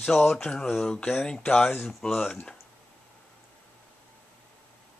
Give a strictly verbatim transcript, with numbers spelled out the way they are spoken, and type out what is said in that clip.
All turned with organic dyes and blood.